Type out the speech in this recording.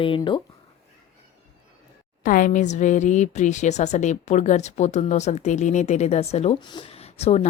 పోయిండు. Time is very precious. అసలు ఎప్పుడు గడిచిపోతుందో అసలు తెలియనే తెలియదు అసలు. సో.